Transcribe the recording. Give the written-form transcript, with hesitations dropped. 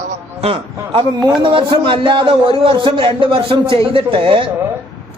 അപ്പൊ 3 വർഷം അല്ലാതെ 1 വർഷം 2 വർഷം ചെയ്തിട്ട്.